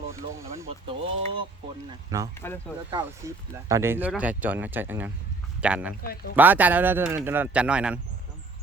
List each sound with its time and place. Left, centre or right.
0.1 s speech: centre
6.0 s speech: left
6.3 s speech: centre